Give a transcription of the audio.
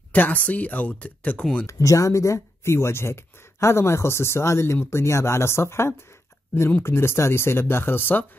تعصي أو تكون جامدة في وجهك. هذا ما يخص السؤال اللي مطيني اياه على الصفحة. من الممكن الأستاذ يسأله بداخل الصف.